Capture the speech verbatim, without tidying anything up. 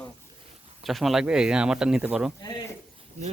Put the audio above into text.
চশমা লাগবে? হ্যাঁ, আমারটা নিতে পারো।